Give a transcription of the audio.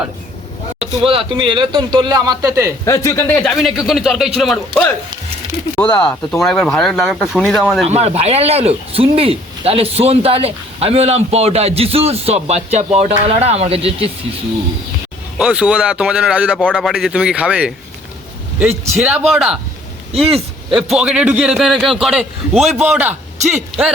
তুই বলা, তুমি এলে তো তোরলে আমার তেতে। এই, তুই এখান থেকে যাবি না, কোনো তরকারি ছিল মারবো। ওই! বোদা, তো তোমরা একবার ভাইরাল ডায়লগটা শুনি দাও আমাদের। আমার ভাইরাল লাগলো শুনবি? তাহলে শোন তাহলে, আমি হলাম পরোটা যিশু, সব বাচ্চা পরোটাওয়ালারা আমার কাছে হচ্ছে শিশু। ও শুভদা, তোমার জন্য রাজুদা পরোটা পাঠিয়েছে, তুমি কি খাবে? এই ছেঁড়া পরোটা, ইস, এ পকেটে ঢুকিয়ে রেখে রেখে করে ওই পরোটা, ছি। এ।